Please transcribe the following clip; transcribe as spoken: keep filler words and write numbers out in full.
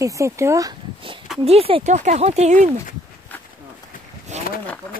C'est sept heures, dix-sept heures quarante et une. Ah ouais, mais.